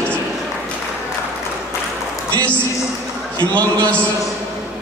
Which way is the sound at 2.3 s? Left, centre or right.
Centre.